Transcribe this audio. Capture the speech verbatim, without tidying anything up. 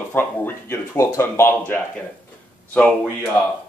The front where we could get a twelve ton bottle jack in it. So we uh,